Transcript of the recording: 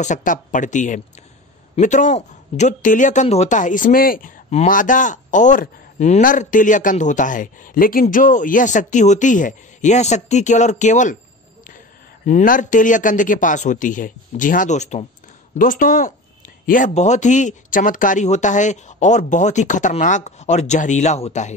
आवश्यकता पड़ती है। मित्रों, जो तेलियाकंद होता है इसमें मादा और नर तेलियाकंद होता है, लेकिन जो यह शक्ति होती है यह शक्ति केवल और केवल नर तेलियाकंद के पास होती है। जी हाँ दोस्तों यह बहुत ही चमत्कारी होता है और बहुत ही खतरनाक और जहरीला होता है।